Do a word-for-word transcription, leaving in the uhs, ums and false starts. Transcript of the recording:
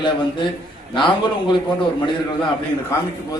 வந்து நாங்களும் உங்களை போன்ற ஒரு மனிதர்கள் தான் அப்படிங்கிற காமிக்கும் போது.